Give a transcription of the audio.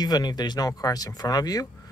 Even if there's no cars in front of you.